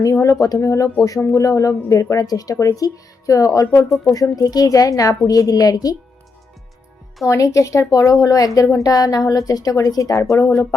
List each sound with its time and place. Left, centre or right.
0.0 s speech: left
7.3 s speech: left